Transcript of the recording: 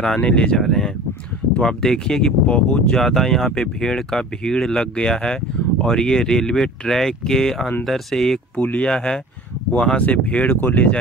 चराने ले जा रहे हैं। तो आप देखिए कि बहुत ज़्यादा यहाँ पे भेड़ का भीड़ लग गया है और ये रेलवे ट्रैक के अंदर से एक पुलिया है, वहाँ से भेड़ को ले जाया।